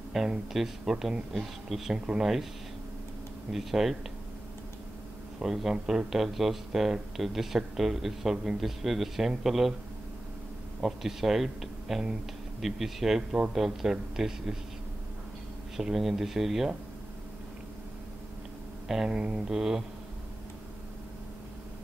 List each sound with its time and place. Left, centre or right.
0.1 s speech: centre
3.5 s speech: centre
5.4 s speech: centre
10.8 s speech: centre
15.7 s speech: centre
19.0 s speech: centre